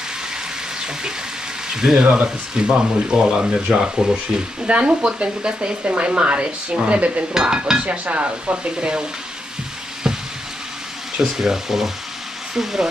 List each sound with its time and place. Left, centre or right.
1.7 s speech: right
7.3 s dishes: right
7.9 s speech: right
10.1 s frying: right
11.2 s speech: centre